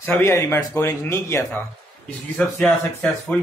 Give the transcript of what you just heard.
सभी एलिमेंट्स को अरेंज नहीं किया था, इसलिए सबसे ज्यादा सक्सेसफुल।